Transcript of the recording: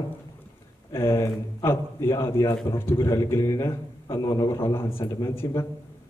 Aad iyo aad iyo aad baan horta uga raaligelinaynaa, aadna waa nooga raalahansaan dhammaantiinba.